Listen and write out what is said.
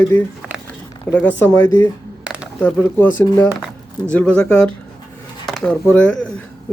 মাইদি, এটা গাছা মাইদি, তারপরে কুয়াশিন্না জিলবাজাকার, তারপরে।